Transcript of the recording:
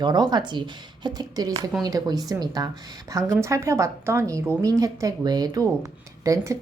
여러 가지 혜택들이 제공이 되고 있습니다. 방금 살펴봤던 이 로밍 혜택 외에도 렌트.